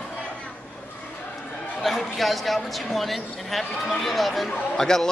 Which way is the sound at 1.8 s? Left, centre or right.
Centre.